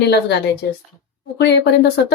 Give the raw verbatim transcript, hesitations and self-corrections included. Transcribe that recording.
घालायची असते. उकळी येईपर्यंत सतत.